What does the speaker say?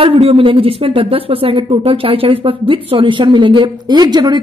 Video मिलेंगे जिसमें 10-10 प्रश्न आएंगे, टोटल 40-40 प्रश्न विद सॉल्यूशन मिलेंगे। 1 जनवरी।